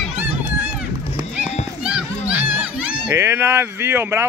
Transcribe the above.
1, 2, μπράβο.